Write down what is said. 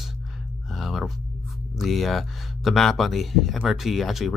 The map on the MRT actually